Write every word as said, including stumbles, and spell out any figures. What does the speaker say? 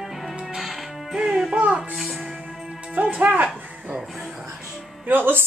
Hey, box! Felt hat! Oh my gosh. You know what, let's